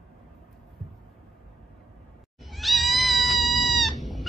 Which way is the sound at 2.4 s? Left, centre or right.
Centre.